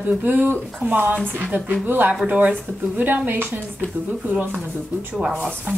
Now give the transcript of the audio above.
Boo Boo Commons, the Boo Boo Labradors, the Boo Boo Dalmatians, the Boo Boo Poodles, and the Boo Boo Chihuahuas. Oh